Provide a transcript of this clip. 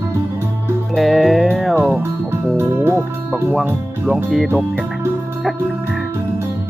แล้ว โอ้โห บักม่วงหลวงพี่ดกแท้